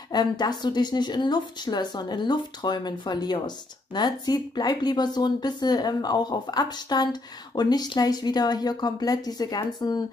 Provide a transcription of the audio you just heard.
Dass du dich nicht in Luftschlössern, in Luftträumen verlierst. Ne? Bleib lieber so ein bisschen auch auf Abstand und nicht gleich wieder hier komplett diese ganzen